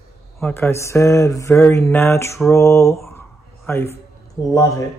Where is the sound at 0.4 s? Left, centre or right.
Centre.